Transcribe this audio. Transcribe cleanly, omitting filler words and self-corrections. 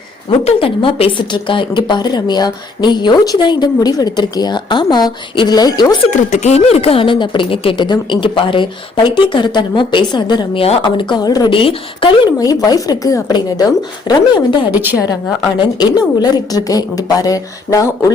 முட்டாள்தனமா பேசிட்டு இருக்கா. இங்க பாரு ரம்யா, நீ யோசிச்சுதான் இந்த முடிவு எடுத்திருக்கியா? ஆமா, இதுல யோசிக்கிறதுக்கு என்ன இருக்கு ஆனந்த் அப்படின்னு கேட்டதும், இங்க பாரு பைத்தியக்காரத்தனமா பேசாத ரம்யா, அவனுக்கு ஆல்ரெடி கல்யாணமாயி வைஃப் இருக்கு அப்படின்னதும் ரம்யா வந்து அதிர்ச்சி ஆறாங்க. ஆனந்த் என்ன உளறிட்டு இருக்கு? இங்க பாரு, நான்